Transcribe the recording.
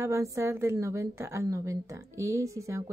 Avanzar del 90 al 90 y si se dan cuenta.